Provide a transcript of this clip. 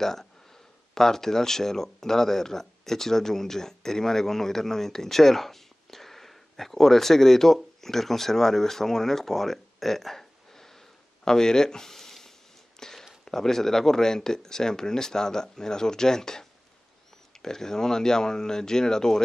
Parte dal cielo, dalla terra e ci raggiunge e rimane con noi eternamente in cielo. Ecco, ora il segreto per conservare questo amore nel cuore è avere la presa della corrente sempre innestata nella sorgente, perché se non andiamo al generatore.